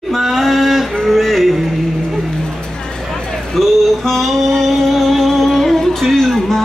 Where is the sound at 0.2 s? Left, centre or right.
Centre.